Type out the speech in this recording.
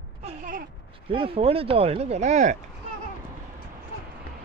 It's beautiful, isn't it, darling? Look at that.